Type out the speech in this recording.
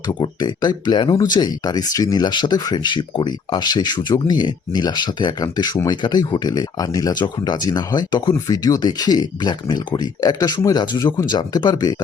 করতে। তাই প্ল্যান অনুযায়ী তার স্ত্রী নীলার সাথে ফ্রেন্ডশিপ করি, আর সেই সুযোগ নিয়ে নীলার সাথে একান্তে সময় কাটাই হোটেলে। আর নীলা যখন রাজি না হয় তখন ভিডিও দেখিয়ে ব্ল্যাকমেল করি। একটা সময় রাজু যখন জানতে পারবে।